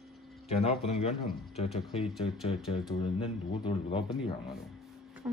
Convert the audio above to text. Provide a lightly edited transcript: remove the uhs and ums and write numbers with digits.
电脑不能远程，这可以，这都是恁录都是录到本地上了都。